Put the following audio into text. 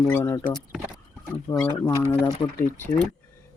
പോവാണ് കേട്ടോ. അപ്പോൾ മാങ്ങ പൊട്ടിച്ച്.